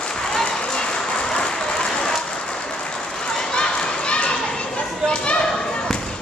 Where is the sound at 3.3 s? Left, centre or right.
Centre.